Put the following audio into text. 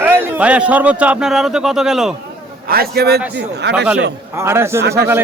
ভাইয়া সর্বোচ্চ আপনার আড়তে কত গেল? আজকে বেচছি সকালে 2800 সকালে।